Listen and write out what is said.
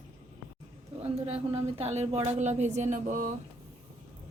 তো বন্ধুরা, এখন আমি তালের বড়াগুলো ভেজে নেব।